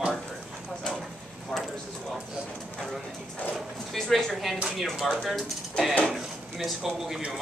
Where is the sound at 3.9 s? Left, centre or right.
Centre.